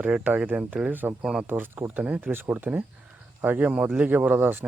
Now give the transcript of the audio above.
Rate ಆಗಿದೆ ಅಂತೇಳಿ ಸಂಪೂರ್ಣ ತೋರಿಸ್ಕೊಡ್ತೀನಿ, ತಿಳಿಸ್ಕೊಡ್ತೀನಿ. ಹಾಗೆ ಮೊದಲಿಗೆ ಬರೋದ.